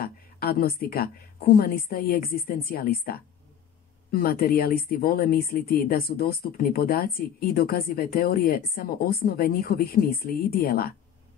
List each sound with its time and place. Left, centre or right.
0.0 s speech: left